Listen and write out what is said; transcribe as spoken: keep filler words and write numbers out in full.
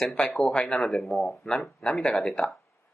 先輩後輩なのでもう涙が出た。